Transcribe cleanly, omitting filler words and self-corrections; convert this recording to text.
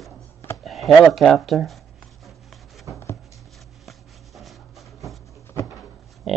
Helicopter.